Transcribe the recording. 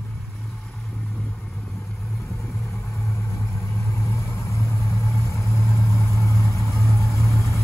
(no speech)